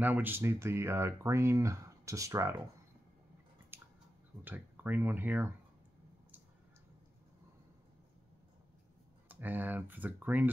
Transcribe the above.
Now we just need the green to straddle. We'll take the green one here. And for the green to